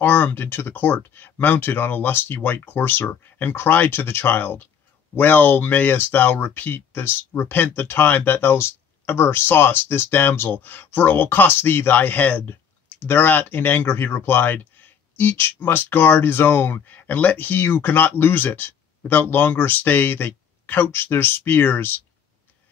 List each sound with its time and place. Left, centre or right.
0.0 s speech: left